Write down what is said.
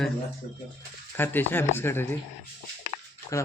खाते चहा बिस्किट आहे ते.